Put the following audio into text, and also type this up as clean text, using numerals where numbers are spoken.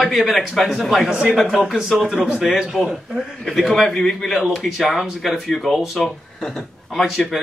Might be a bit expensive, like I see the club can sort it upstairs, but if they come every week, we little lucky charms and get a few goals, so I might chip in.